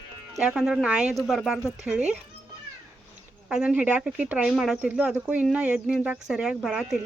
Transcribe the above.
ಯಾಕಂದ್ರೆ ನಾಯಿ ಅದು ಬರಬಾರ್ದು ಅಂತ ಹೇಳಿ ಅದನ್ನು ಹಿಡ್ಯಾಕಿ ಟ್ರೈ ಮಾಡತ್ತಿದ್ಲು. ಅದಕ್ಕೂ ಇನ್ನೂ ಎದ್ದು ನಿಂದ್ರಾಕ ಸರಿಯಾಗಿ ಬರತ್ತಿಲ್ಲ.